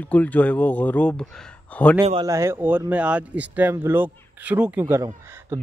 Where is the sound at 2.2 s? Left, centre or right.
Right.